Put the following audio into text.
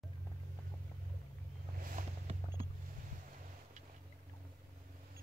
(no speech)